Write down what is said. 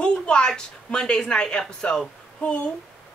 Who watched Monday's night episode? Who?